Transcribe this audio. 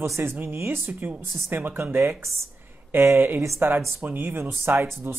Vocês no início que o sistema Candex ele estará disponível nos sites do